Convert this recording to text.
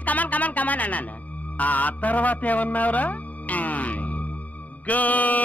కమాన్ కమాన్ కమాన్ అన్నాను. ఆ తర్వాత ఏమన్నావురా? గో.